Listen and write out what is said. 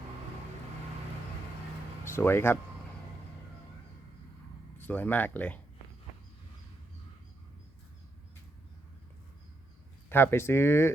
สวยครับ สวยมากเลย ถ้าไปซื้อ